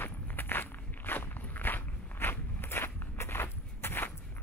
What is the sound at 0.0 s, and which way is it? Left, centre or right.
Walk, left.